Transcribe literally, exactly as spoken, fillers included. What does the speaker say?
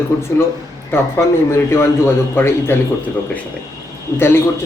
করছিল, তখন humanity one যোগাযোগ করে ইতালি কর্তৃপক্ষের সাথে। ইতালি কর্তৃপক্ষ।